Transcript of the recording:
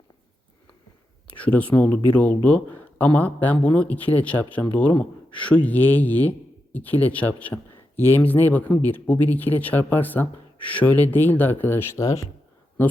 Şurası ne oldu? 1 oldu. Ama ben bunu 2 ile çarpacağım. Doğru mu? Şu y'yi 2 ile çarpacağım. Y'miz neye bakın? 1. Bu 1 2 ile çarparsam şöyle değildi arkadaşlar.